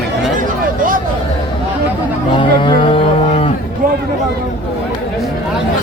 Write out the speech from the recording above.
এখানে।